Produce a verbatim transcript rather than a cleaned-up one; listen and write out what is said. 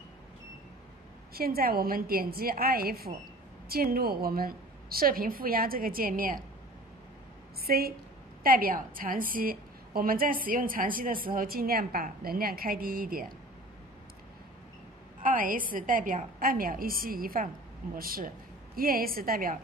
现在我们点击 R F 进入我们射频负压这个界面。C 代表长吸，我们在使用长吸的时候，尽量把能量开低一点。R S 代表二秒一吸一放模式，E S 代表。